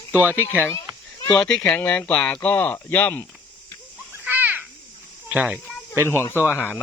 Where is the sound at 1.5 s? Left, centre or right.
Centre.